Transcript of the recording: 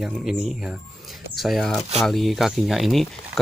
Yang ini ya, saya tali kakinya ini.